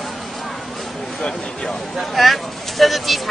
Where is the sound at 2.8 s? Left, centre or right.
Centre.